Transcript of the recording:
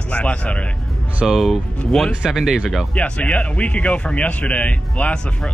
Last Saturday. So 7 days ago. Yeah, so a week ago from yesterday, last